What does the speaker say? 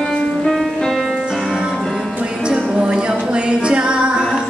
回家，我要回家。